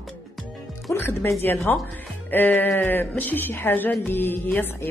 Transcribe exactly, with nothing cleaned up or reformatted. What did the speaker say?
والخدمة ديالها آه ماشي شي حاجة اللي هي صعيبة.